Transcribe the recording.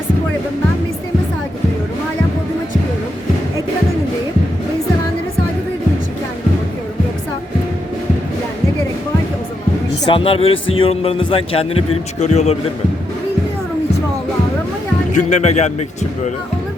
Spor yapıyorum. Ben mesleğime saygı duyuyorum. Hala podyuma çıkıyorum. Ekran önündeyim. Beni sevenlere saygı duyduğum için kendime bakıyorum. Yoksa yani ne gerek var ki o zaman? Bu iş İnsanlar böyle sizin yorumlarınızdan kendine prim çıkarıyor olabilir mi? Bilmiyorum hiç vallahi ama yani. Gündeme gelmek için böyle. Ha, olabilir.